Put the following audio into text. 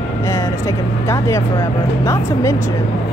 And it's taking goddamn forever. Not to mention,